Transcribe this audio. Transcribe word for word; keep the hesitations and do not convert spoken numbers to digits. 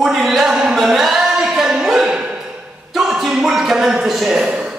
قل اللهم مالك الملك تؤتي الملك من تشاء.